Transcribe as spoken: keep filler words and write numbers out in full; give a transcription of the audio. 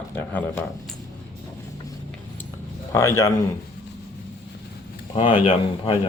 ทนะห้าร้อยบาท ผ้ายัน ผ้ายันผ้ายัน